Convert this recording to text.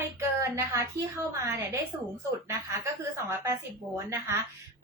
เกินนะคะที่เข้ามาเนี่ยได้สูงสุดนะคะ ก็คือ 280 โวลต์นะคะ